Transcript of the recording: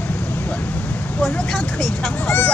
我说他腿长跑得快。